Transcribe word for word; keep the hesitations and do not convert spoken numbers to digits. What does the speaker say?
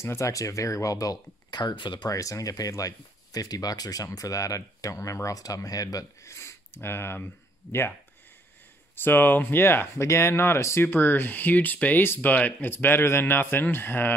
And that's actually a very well-built cart for the price. I think I paid like fifty bucks or something for that. I don't remember off the top of my head, but um, yeah. So yeah, again, not a super huge space, but it's better than nothing. Uh,